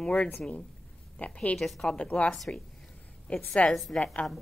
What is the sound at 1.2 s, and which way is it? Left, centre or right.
Speech, left.